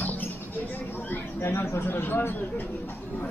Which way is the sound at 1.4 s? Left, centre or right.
Left.